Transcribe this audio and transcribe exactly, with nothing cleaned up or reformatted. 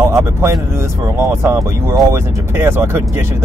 I've been planning to do this for a long time, but you were always in Japan, so I couldn't get you.